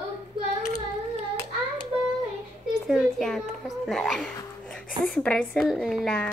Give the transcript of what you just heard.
Esto no tiene atrás nada. Esto se parece la.